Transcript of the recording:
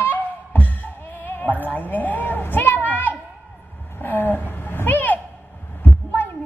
บันไลแล้ว ชิดาภาย พี่ ไม่